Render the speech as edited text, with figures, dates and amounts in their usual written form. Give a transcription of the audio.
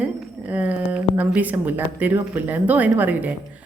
നമ്പീശൻ പുല്ല, തെരുവപ്പുല്ല, എന്തോ അതിന് പറയൂലേ.